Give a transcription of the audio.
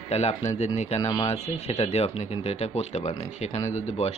তাহলে আপনার যে নিকানামা আছে সেটা দিয়েও আপনি কিন্তু এটা করতে পারবেন। সেখানে যদি বয়স